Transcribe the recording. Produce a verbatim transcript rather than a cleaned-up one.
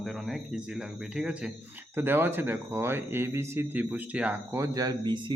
অনেক ইজি লাগবে, ঠিক আছে? তো দেওয়া আছে দেখো, এবিসি ত্রিভুজটি আঁকো যার বিসি।